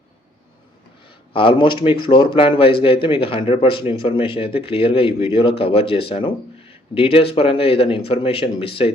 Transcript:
Almost మీకు floor plan వైజ్గా అయితే మీకు 100% ఇన్ఫర్మేషన్ అయితే క్లియర్గా ఈ వీడియోలో కవర్ చేశాను. డీటెయిల్స్ పరంగా ఏదైనా ఇన్ఫర్మేషన్ మిస్ అయితే.